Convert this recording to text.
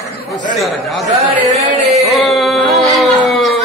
Ready.